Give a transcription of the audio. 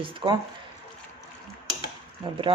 Wszystko. Dobra.